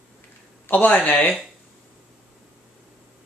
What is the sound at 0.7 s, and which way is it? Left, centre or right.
Speech, left.